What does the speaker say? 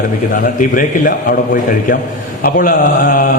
ആരംഭിക്കുന്നതാണ്. Tea ബ്രേക്കില്ല, അവിടെ പോയി കഴിക്കാം. അപ്പോൾ.